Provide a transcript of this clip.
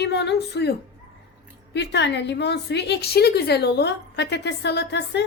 Limonun suyu. Bir tane limon suyu. Ekşili güzel olur. Patates salatası.